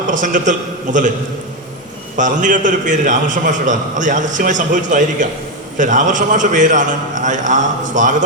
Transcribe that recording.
പ്രസംഗത്തിൽ മുതൽ പറഞ്ഞു കേട്ടൊരു പേര് രാമകൃഷ്ണ മാഷുടാണ്. അത് യാദൃശ്ചികമായി സംഭവിച്ചതായിരിക്കാം. പക്ഷേ രാമകൃഷ്ണ മാഷ പേരാണ് ആ സ്വാഗത.